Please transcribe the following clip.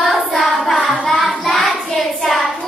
Zabawa dla dzieciaków.